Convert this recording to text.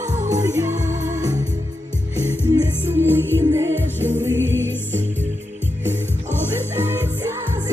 Моя, не сумуй і не журись, обертається.